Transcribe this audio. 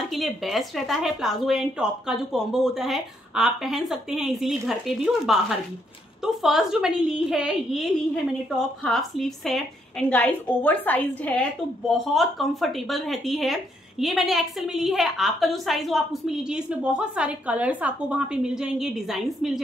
के लिए बेस्ट रहता है। Palazzo and top का जो कॉम्बो होता है आप पहन सकते हैं इजीली घर पे भी और बाहर भी। तो फर्स्ट जो मैंने ली है ये ली है मैंने top, half sleeves है and guys over sized है तो बहुत कंफर्टेबल रहती है। ये मैंने एक्सेल में ली है, आपका जो साइज हो आप उसमें लीजिए। इसमें बहुत सारे कलर्स आपको वहां पे मिल जाएंगे, डिजाइन्स मिल जाएंगे।